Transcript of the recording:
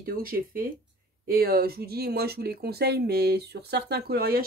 Vidéo que j'ai fait. Et je vous dis, moi je vous les conseille, mais sur certains coloriages.